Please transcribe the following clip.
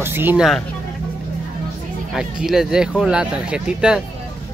Cocina. Aquí les dejo la tarjetita.